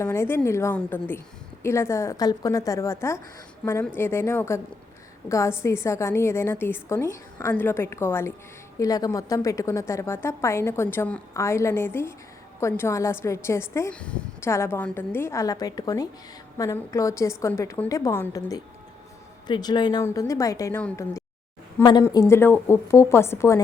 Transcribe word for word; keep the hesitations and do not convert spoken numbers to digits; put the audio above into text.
అనేది నిల్వ ఉంటుంది. ఇలా కలుపుకున్న తర్వాత మనం ఏదైనా ఒక గాజు సీసా కానీ ఏదైనా తీసుకొని అందులో పెట్టుకోవాలి. ఇలాగ మొత్తం పెట్టుకున్న తర్వాత పైన కొంచెం ఆయిల్ అనేది కొంచెం అలా స్ప్రెడ్ చేస్తే చాలా బాగుంటుంది. అలా పెట్టుకొని మనం క్లోజ్ చేసుకొని పెట్టుకుంటే బాగుంటుంది. ఫ్రిడ్జ్లో అయినా ఉంటుంది, బయట అయినా ఉంటుంది. మనం ఇందులో ఉప్పు, పసుపు అనేది.